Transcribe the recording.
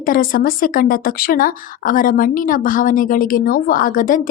ರೈತರ ಸಮಸ್ಯೆ ಕಂಡ ತಕ್ಷಣ ಅವರ ಮಣ್ಣಿನ ಭಾವನೆಗಳಿಗೆ ನೋವು ಆಗದಂತೆ.